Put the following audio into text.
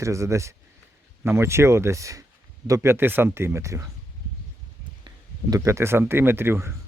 Це десь намочило десь до 5 см. До 5 см.